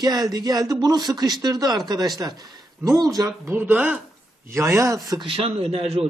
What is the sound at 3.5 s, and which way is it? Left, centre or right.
Speech, right.